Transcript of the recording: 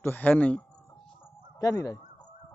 तो है नहीं, क्या नीरज?